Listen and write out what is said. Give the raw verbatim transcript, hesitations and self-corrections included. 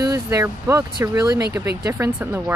Use their book to really make a big difference in the world.